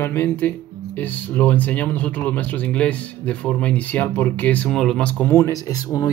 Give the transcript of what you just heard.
Realmente lo enseñamos nosotros los maestros de inglés de forma inicial porque es uno de los más comunes, es uno.